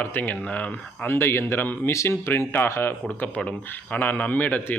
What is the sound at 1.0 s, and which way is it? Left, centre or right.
Speech, left.